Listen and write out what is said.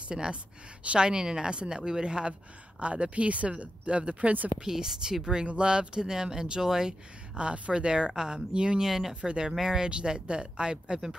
In us, shining in us, and that we would have the peace of the Prince of Peace to bring love to them and joy for their union, for their marriage. That I've been